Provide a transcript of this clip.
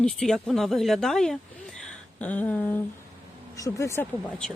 Як вона виглядає, щоб ви все побачили.